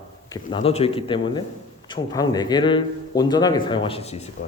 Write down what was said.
이렇게 나눠져 있기 때문에 총 방 4개를 온전하게 사용하실 수 있을 것 같아요.